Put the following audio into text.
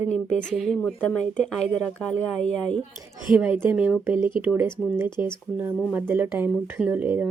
నింపేసింది. మొత్తం అయితే 5 రకాలుగా అయ్యాయి. ఇవైతే మేము పెళ్ళికి 2 డేస్ ముందే చేసుకున్నాము, మధ్యలో టైం ఉంటుందో లేదో.